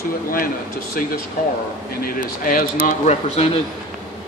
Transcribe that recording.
To Atlanta to see this car and it is as not represented,